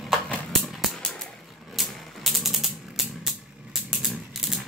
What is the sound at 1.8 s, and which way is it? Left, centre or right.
Typewriter, centre.